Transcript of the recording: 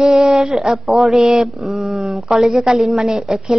পরে কলেজে কালীন মানে।